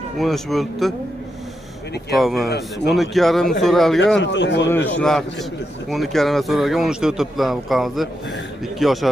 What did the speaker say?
13 bo'libdi. Buqamiz 12,5 so'ralgan, 13 narx, 12,5 so'ralgan, 13 ta o'tiribdilar buqamizni. 2 yoshar.